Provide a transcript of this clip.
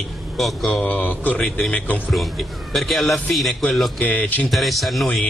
poco corrette nei miei confronti, perché alla fine quello che ci interessa a noi.